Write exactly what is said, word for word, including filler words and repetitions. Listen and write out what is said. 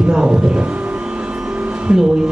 Opera. Noi.